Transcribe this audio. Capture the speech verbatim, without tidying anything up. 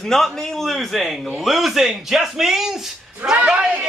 Not mean losing. Losing just means try again.